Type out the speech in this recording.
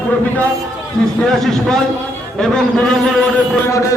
পিতা শ্রী স্নেহাশিস পাল এবং 2 নম্বর ওয়ার্ডের।